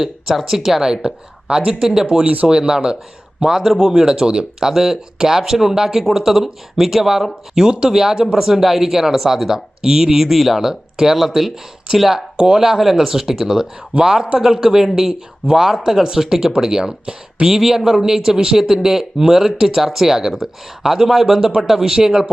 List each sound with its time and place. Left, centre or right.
0.0 s speech: centre
1.0 s speech: right
1.8 s speech: centre
2.0 s speech: right
3.6 s speech: centre
3.9 s speech: centre
7.5 s speech: right